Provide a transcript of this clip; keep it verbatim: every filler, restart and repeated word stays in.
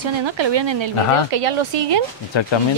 ¿No? Que lo vieron en el video, Ajá. que ya lo siguen. Exactamente.